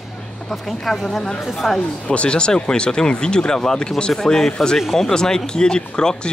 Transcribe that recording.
É pra ficar em casa, né? Não é pra você sair. Você já saiu com isso. Eu tenho um vídeo gravado que você foi fazer compras na IKEA de Crocs.